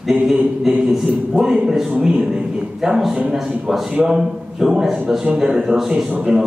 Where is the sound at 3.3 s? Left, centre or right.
Centre.